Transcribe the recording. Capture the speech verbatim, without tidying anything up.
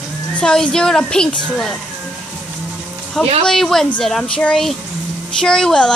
So he's doing a pink slip. Hopefully he wins it. I'm sure he, sure he will.